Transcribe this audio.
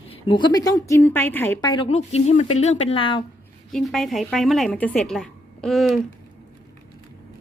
หนูก็ไม่ต้องกินไปไถไปหรอกลูกกินให้มันเป็นเรื่องเป็นราว กินไปไถไปเมื่อไหร่มันจะเสร็จล่ะ เออ